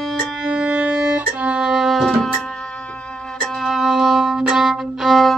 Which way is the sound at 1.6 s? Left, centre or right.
Centre.